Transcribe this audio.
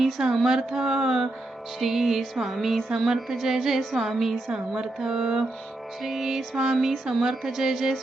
Samarth. Shri Swami Samarth Jai Jai Swami Samarth. Shri Swami Samarth Jai Jai.